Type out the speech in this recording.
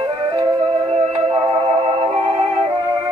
(no speech)